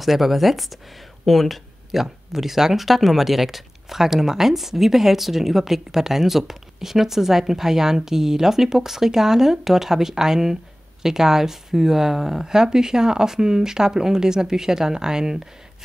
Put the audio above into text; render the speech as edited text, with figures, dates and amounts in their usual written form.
Selber übersetzt. Und ja, würde ich sagen, starten wir mal direkt. Frage Nummer 1, wie behältst du den Überblick über deinen Sub? Ich nutze seit ein paar Jahren die Lovely Books Regale. Dort habe ich ein Regal für Hörbücher auf dem Stapel ungelesener Bücher, dann ein